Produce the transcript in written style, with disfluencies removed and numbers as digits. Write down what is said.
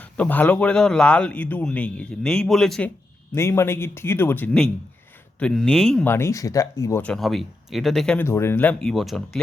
তো ভালো করে দেখো, লাল ইঁদুর নেই, এই যে নেই বলেছে, নেই মানে কি? ঠিকই তো বলছে নেই, তো নেই মানেই সেটা ই বচন হবে। এটা দেখে আমি ধরে নিলাম ই বচন।